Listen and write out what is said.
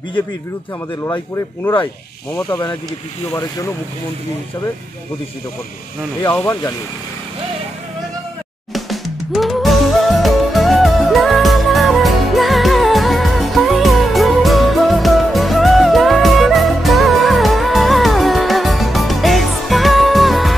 বিজেপির বিরুদ্ধে আমাদের লড়াই করে পুনরায় মমতা ব্যানার্জিকে তৃতীয়বারের জন্য মুখ্যমন্ত্রী হিসাবে প্রতিষ্ঠিত করবে, এই আহ্বান জানিয়েছে।